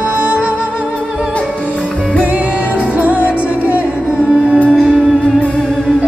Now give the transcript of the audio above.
We'll fly together.